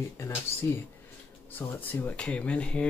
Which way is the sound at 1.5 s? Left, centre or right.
Left.